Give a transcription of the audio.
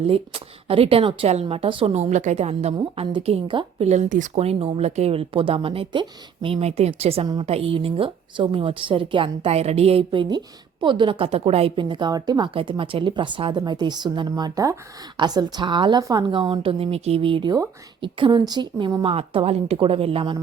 మళ్ళీ return వచ్చేయాలన్నమాట. So నోములకైతే అందము, అందుకే ఇంకా పిల్లల్ని తీసుకొని నోములకే వెళ్ళిపోదామని అయితే మేమైతే వచ్చేసామన్నమాట ఈవినింగ్. సో మేము వచ్చేసరికి అంతా రెడీ అయిపోయింది, పొద్దున కథ కూడా అయిపోయింది కాబట్టి మాకైతే మా చెల్లి ప్రసాదం అయితే ఇస్తుందనమాట. అసలు చాలా ఫన్గా ఉంటుంది మీకు ఈ వీడియో. ఇక్కడ నుంచి మేము మా అత్త వాళ్ళ ఇంటికి కూడా వెళ్ళామన్నమాట.